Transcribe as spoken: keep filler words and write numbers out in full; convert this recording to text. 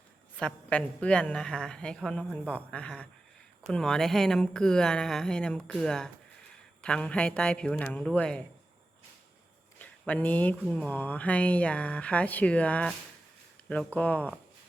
ซับกันเปื้อนนะคะ ให้เขานอนเบาะนะคะ คุณหมอได้ให้น้ำเกลือนะคะ ให้น้ำเกลือ ทั้งให้ใต้ผิวหนังด้วย วันนี้คุณหมอให้ยาฆ่าเชื้อ แล้วก็